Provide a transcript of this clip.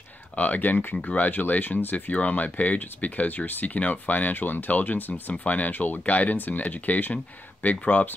Again, congratulations if you're on my page. It's because you're seeking out financial intelligence and some financial guidance and education. Big props.